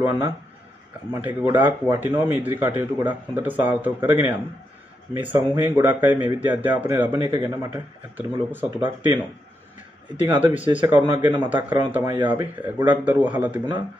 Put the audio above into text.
පුළුවන් නම් මට ඒක ගොඩාක් වටිනවා මේ ඉදිරි කටයුතු ගොඩක් හොඳට සාර්ථක කරගෙන යන්න. මේ සමූහයෙන් ගොඩක් අය මේ විද්‍යා අධ්‍යාපනය ලබන එක ගැන මට ඇත්තටම ලොකු සතුටක් තියෙනවා. ඉතින් අද විශේෂ කරුණක් ගැන මතක් කරන්න තමයි ආවේ. ගොඩක් දරුවෝ අහලා තිබුණා.